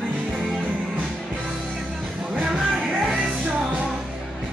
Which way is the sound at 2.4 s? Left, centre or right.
Centre.